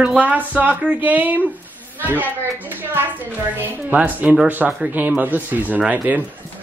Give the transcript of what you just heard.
Your last soccer game? Not ever, just your last indoor game. Last indoor soccer game of the season, right, dude?